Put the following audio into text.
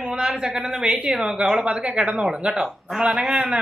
3-4 second ഒന്ന് wait ചെയ്ത് നോക്കുക, അവള് പതുക്കെ കിടന്നോളും കേട്ടോ. നമ്മൾ അനങ്ങാൻ.